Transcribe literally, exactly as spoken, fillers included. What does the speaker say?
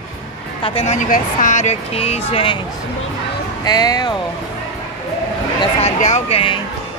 Tá tendo aniversário aqui, gente. É, ó. Aniversário de alguém.